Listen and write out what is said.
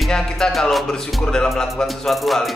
Kita kalau bersyukur dalam melakukan sesuatu hal.